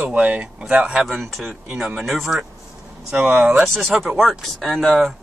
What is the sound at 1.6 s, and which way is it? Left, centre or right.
Speech, centre.